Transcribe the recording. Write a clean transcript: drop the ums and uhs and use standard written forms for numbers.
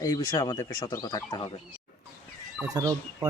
এই বিষয়ে আমাদেরকে সতর্ক থাকতে হবে। এছাড়াও।